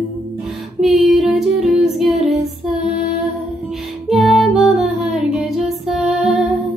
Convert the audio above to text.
Bir acı rüzgar eser, gel bana her gece sen.